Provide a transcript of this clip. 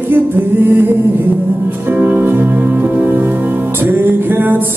You been? Take it.